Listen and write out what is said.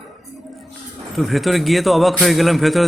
তো ভেতরে গিয়ে তো অবাক হয়ে গেলাম, ভেতরে।